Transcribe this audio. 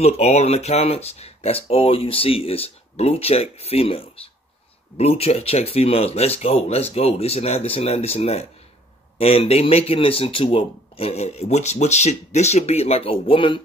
Look all in the comments, that's all you see is blue check females. Blue check females, let's go, let's go, this and that, this and that, this and that. And they making this into a, this should be like a woman.